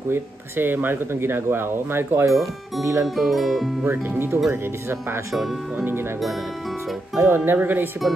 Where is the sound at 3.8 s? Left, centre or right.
Right.